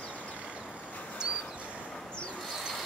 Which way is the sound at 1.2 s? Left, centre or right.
Right.